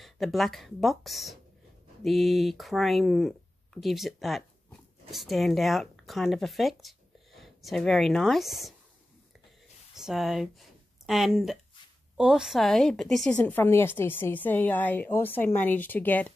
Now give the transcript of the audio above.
The black box, the chrome gives it that standout kind of effect. So very nice. So, and also, but this isn't from the SDCC, I also managed to get